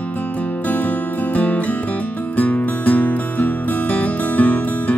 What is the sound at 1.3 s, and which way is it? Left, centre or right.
Music, left.